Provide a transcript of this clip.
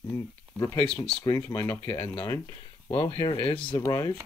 replacement screen for my Nokia N9. Well, here it is, it's arrived.